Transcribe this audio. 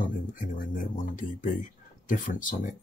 Anywhere near 1 dB difference on it.